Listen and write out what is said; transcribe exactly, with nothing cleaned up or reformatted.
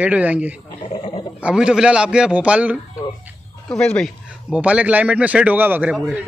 Set हो जाएंगे। अभी तो फिलहाल आपके भोपाल तो फैज़ भाई भोपाल के क्लाइमेट में सेट होगा बकरे पूरे।